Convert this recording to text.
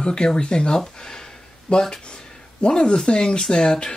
Hook everything up. But one of the things that